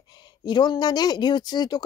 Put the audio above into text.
いろんなね、流通とか。